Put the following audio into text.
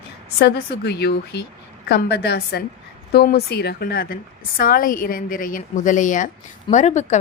சதுசுகு யோகி, கம்பதாசன், தொமுசி ரகுநாதன், சாலை இளந்திரையன் முதலிய மரபு.